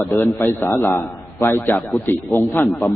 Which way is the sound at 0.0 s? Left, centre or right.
Left.